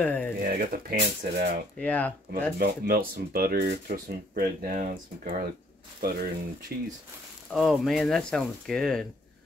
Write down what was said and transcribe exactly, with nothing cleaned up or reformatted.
Yeah, I got the pan set out. Yeah. I'm gonna melt, melt some butter, throw some bread down, some garlic butter and cheese. Oh man, that sounds good.